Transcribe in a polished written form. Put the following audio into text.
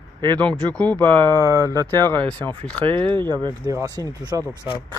Et donc du coup, bah, la terre s'est infiltrée, il y avait des racines et tout ça, donc ça a